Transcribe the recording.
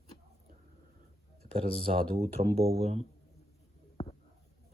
Тепер ззаду утрамбовуємо.